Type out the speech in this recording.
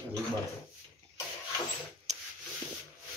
Zvekubasa.